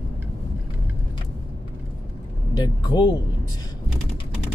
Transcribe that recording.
The gold.